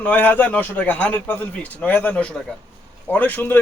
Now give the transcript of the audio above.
9,900 টাকা, 100% ফিক্সড, 9,900 টাকা। অনেক সুন্দর।